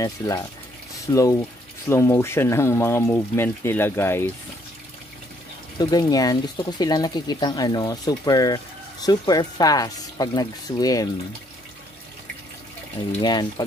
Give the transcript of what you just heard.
Sila. Slow, slow motion ng mga movement nila, guys. So, ganyan. Gusto ko sila nakikitang ano, super, super fast pag nag-swim. Ayan. Pag